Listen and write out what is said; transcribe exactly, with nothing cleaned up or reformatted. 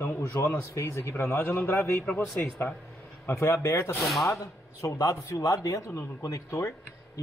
Então o Jonas fez aqui pra nós, eu não gravei pra vocês, tá? Mas foi aberta a tomada, soldado o fio lá dentro no, no conector.